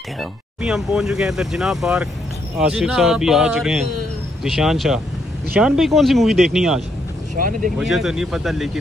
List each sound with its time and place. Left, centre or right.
0.2 s speech: centre
7.3 s speech: right
7.8 s speech: centre